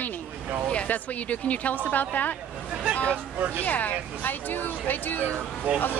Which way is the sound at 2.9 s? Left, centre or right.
Left.